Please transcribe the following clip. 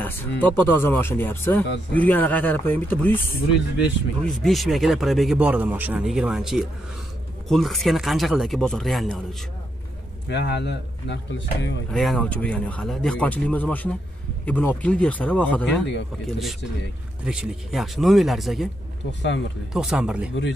Toppa toza mashina deyapsiz. Yurganini qaytarib qo'ying bitta 100 105 ming. 105 ming akalar, пробег i bor edi mashinani, 20-yil. Qo'lni qisgani qancha qildi aka bozor реальный oluvchi? Ya hali narx qilishgan yo'q. Real oluvchi bo'lgani yo'q hali. Dehqonchilikmi o'zi mashina? Buni olib keldik deyapsizlar, vohadan. Olib keldik, olib keldik. Tirikchilik. Tirikchilik. Yaxshi. Nomerlaringiz aka? 91lik. 91lik.